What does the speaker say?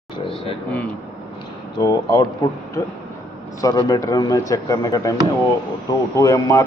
तो आउटपुट सर्वोमीटर में चेक करने का टाइम में वो 2 MR।